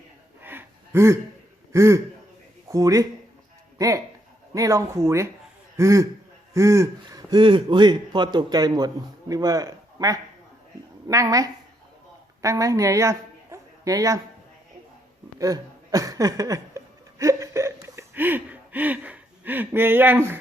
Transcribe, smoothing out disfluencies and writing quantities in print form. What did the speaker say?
ฮึฮึ ขู่ดิ นี่ นี่ลองขู่ดิ ฮึ ฮึ ฮึอุ้ยพ่อตกใจหมดนึกว่ามา นั่งไหม นั่งไหมเหนื่อยยัง เหนื่อยยัง เออ เหนื่อยยัง